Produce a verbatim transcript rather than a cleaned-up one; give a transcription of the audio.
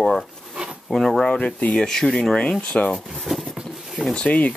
When we're out at the uh, shooting range, so as you can see, you